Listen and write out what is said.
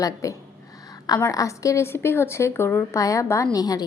লাগবে। আমার আজকের রেসিপি হচ্ছে গরুর পায়া বা নেহারি।